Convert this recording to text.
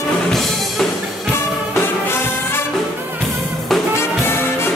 (no speech)